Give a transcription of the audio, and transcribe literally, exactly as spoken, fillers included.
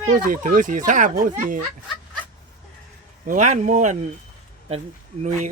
ผู้สิถือสีซ่าผู้สิ เมื่อวานม่วน อันหนุ่ย